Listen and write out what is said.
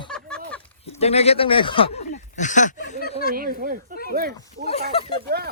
จังได๋เฮ็ดจังได๋ก่อน เฮ้ย เฮ้ย เฮ้ย เฮ้ย อุ้ย ตายเจ็บเด้อ